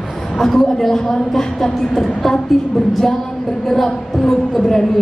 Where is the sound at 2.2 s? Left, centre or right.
Centre.